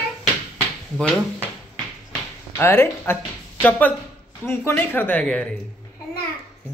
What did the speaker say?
बोलो। अरे चप्पल तुमको नहीं खरीदा गया रे। ना।